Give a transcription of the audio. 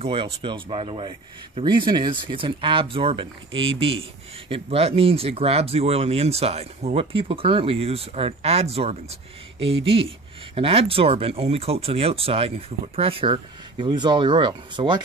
Oil spills, by the way. The reason is it's an absorbent, AB. That means it grabs the oil on the inside, where what people currently use are adsorbents, AD. An adsorbent only coats on the outside, and if you put pressure, you lose all your oil. So watch.